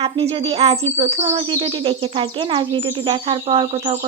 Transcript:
আপনি যদি আজই প্রথম আমার ভিডিওটি দেখে থাকেন আর ভিডিওটি দেখার পর কোথাও।